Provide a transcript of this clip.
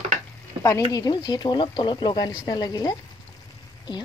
পানী দি দিওঁ, যিহেতু অলপ তলত লগা নিচিনা লাগিলে।